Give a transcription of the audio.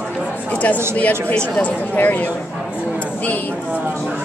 It doesn't, the education doesn't prepare you. The